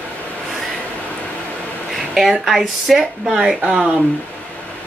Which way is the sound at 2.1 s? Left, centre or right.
Centre.